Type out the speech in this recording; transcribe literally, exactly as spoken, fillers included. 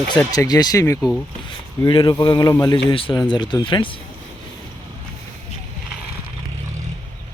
ఒకసారి చెక్ చేసి మీకు వీడియో రూపకంలో మళ్ళీ చూపించడం జరుగుతుంది ఫ్రెండ్స్.